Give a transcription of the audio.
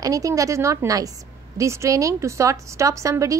Anything that is not nice. Restraining, to stop somebody.